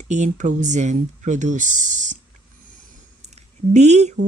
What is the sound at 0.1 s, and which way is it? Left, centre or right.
Speech, right.